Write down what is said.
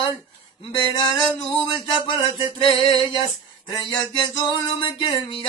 Ver a las nubes tapar las estrellas, estrellas que solo me quieren mirar.